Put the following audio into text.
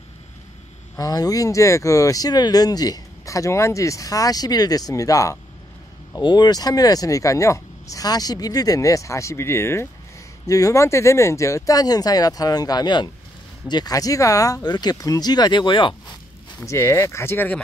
여기 이제 그 씨를 넣은 지, 파종한 지 40일 됐습니다. 5월 3일 했으니까요. 41일 됐네. 41일. 이제 요맘때 되면 이제 어떠한 현상이 나타나는가 하면, 이제 가지가 이렇게 분지가 되고요. 이제 가지가 이렇게